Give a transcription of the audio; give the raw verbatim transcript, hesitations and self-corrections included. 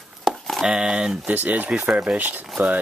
And this is refurbished, but